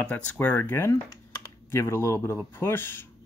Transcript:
That square again, give it a little bit of a push.